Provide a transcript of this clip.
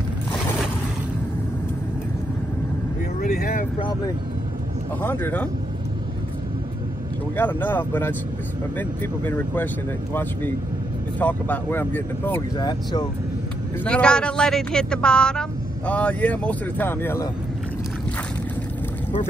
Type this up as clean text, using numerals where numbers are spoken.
We already have probably 100, huh? So we got enough, but people have been requesting that watch me and talk about where I'm getting the pogies at. So it's not You got to let it hit the bottom? Yeah, most of the time. Yeah, look. Perfect.